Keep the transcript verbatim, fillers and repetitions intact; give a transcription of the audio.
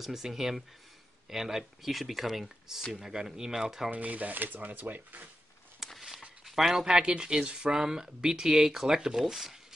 Missing him, and I, he should be coming soon. I got an email telling me that it's on its way. Final package is from B T A Collectibles.